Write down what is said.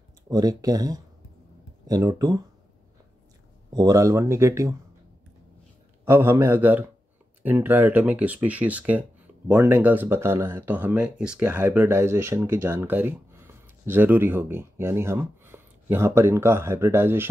और एक क्या है NO2 overall 1 negative. अब हमें अगर इंट्राएटॉमिक स्पीशीज़ के बॉन्ड एंगल्स बताना है तो हमें इसके हाइब्रिडाइजेशन की जानकारी ज़रूरी होगी, यानी हम यहाँ पर इनका हाइब्रिडाइजेशन।